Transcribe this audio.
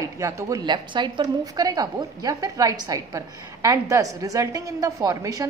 या तो वो लेफ्ट साइड पर मूव करेगा वो या फिर राइट साइड पर, and thus resulting in the formation।